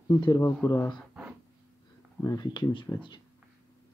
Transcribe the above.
İnterval quraq. Mənfi 2, müsbət 2.